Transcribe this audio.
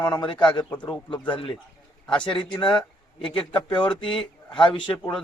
प्रमाणामध्ये कागदपत्र उपलब्ध झालेले आहेत. अशा रीतीनं एक एक टप्प्यावरती हा विषय पुढे.